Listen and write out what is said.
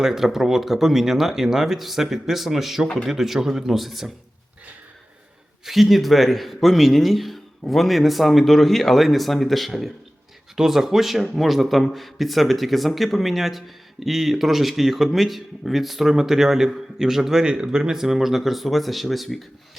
Електропроводка поміняна і навіть все підписано, що куди до чого відноситься. Вхідні двері поміняні, вони не самі дорогі, але й не самі дешеві. Хто захоче, можна там під себе тільки замки поміняти і трошечки їх одмить від стройматеріалів, і вже дверми цими можна користуватися ще весь вік.